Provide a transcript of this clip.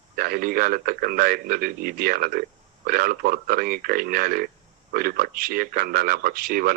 ജാഹിലി കാലത്തൊക്കെ ഉണ്ടായിരുന്ന ഒരു രീതിയാണത്. ഒരാൾ പുറത്തിറങ്ങിക്കഴിഞ്ഞാല് ഒരു പക്ഷിയെ കണ്ടാൽ ആ പക്ഷി